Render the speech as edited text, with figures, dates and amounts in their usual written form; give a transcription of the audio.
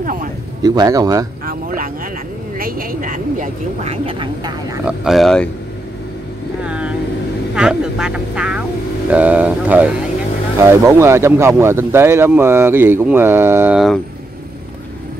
Không à. Chuyển khoản không hả? Mỗi lần á lãnh lấy giấy lãnh giờ chuyển khoản cho thằng trai lãnh. Trời ơi. Tháng được 360. Thời 4.0 là tinh tế lắm, cái gì cũng.